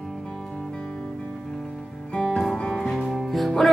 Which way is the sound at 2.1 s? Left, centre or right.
Centre.